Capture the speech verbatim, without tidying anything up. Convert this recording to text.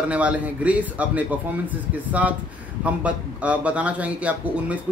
करने वाले हैं ग्रेस अपने परफॉर्मेंसेस के साथ। हम बत, बताना चाहेंगे कि आपको उनमें।